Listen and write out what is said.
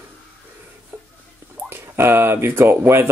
You've got weather.